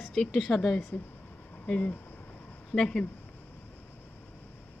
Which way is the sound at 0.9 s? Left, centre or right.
Left.